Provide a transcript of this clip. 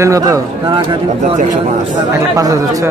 কত? 1,05,000 হচ্ছে।